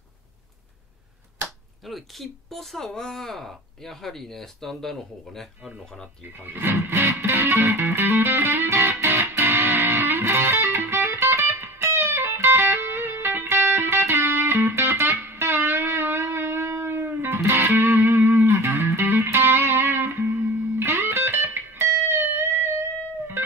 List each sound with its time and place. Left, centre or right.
1.9 s speech: centre
6.3 s music: right